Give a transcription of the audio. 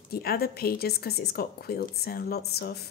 The other pages, because it's got quilts and lots of